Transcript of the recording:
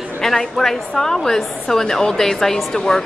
And what I saw was, so in the old days I used to work